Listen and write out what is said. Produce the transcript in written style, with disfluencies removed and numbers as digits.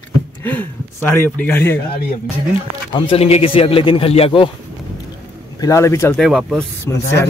सारी अपनी गाड़ी है। गाड़ी अपनी। दिन हम चलेंगे किसी अगले दिन खलिया को, फिलहाल अभी चलते हैं वापस मुनस्यारी।